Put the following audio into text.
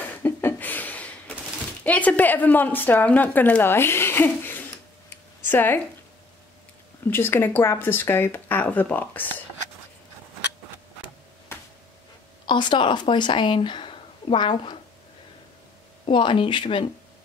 It's a bit of a monster, I'm not gonna lie. So, I'm just gonna grab the scope out of the box. I'll start off by saying, wow, what an instrument.